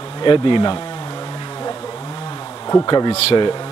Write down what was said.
Edina, kukavice.